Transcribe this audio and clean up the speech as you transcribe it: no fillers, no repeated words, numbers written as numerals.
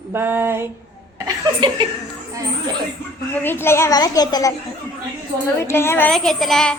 பாய். உங்கள் வீட்டில் ஏன் விளக்கேத்தலை? உங்கள் வீட்டில் ஏன் விளக்கேத்தலை?